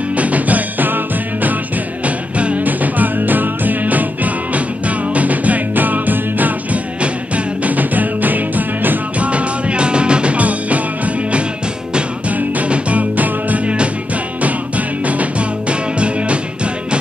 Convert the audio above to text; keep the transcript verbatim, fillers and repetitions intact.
Czekamy na śmierć w balonie okrągłą, czekamy na śmierć w wielkich metropoliach. Pokolenie dekadentów, pokolenie dekadentów, pokolenie dekadentów.